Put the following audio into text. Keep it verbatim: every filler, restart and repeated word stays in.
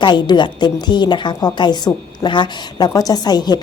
ก่เดือดเต็มที่นะคะ พอไก่สุกนะคะ เราก็จะใส่เห็ด